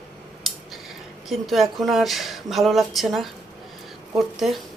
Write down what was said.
কিন্তু এখন আর ভালো লাগছে না করতে।